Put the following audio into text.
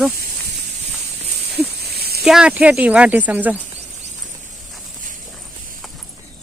ક્યાં ઠેટી વાઢે સમજો.